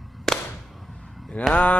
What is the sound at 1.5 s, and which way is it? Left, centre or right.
Speech, left.